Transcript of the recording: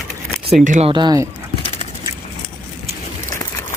สิ่งที่เราได้